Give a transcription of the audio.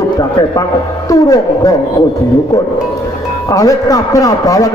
Daketang turangga ngudi rukun. Awit kaprabawan.